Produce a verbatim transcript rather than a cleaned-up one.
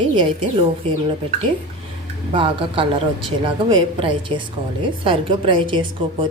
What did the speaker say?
అయితే లో ఫ్లేమ్లో పెట్టి బాగా కలర్ వచ్చేలాగా ఫ్రై చేసుకోవాలి. సరిగ్గా ఫ్రై చేసుకోకపోతే.